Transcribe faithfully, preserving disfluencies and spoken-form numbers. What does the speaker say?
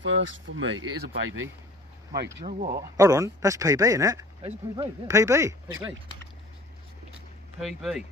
First for me, it is a baby. Mate, do you know what? Hold on, that's P B, isn't it? It's a P B, yeah. P B. P B. P B.